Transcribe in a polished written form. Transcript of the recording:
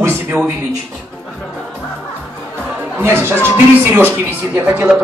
Себе увеличить. У меня сейчас 4 сережки висит, я хотела.